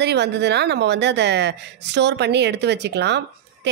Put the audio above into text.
வந்ததுன்னா நம்ம வந்து அதை ஸ்டோர் பண்ணி எடுத்து வச்சுக்கலாம்.